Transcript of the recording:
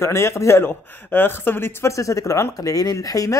العنيق ديالو، خاصو ملي تفرتت هذيك العنق العينين الحيمات.